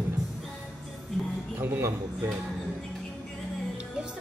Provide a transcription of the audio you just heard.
당분간 못 빼요.